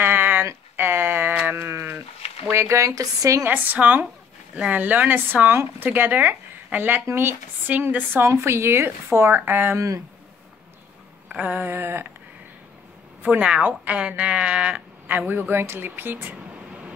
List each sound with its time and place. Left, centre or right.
0.0 s a sound: right
1.5 s sheep: right
2.5 s speech: right
3.4 s speech: right
7.6 s speech: right
9.8 s speech: right
11.3 s speech: right
13.2 s speech: centre